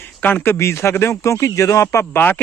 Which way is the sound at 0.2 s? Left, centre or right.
Left.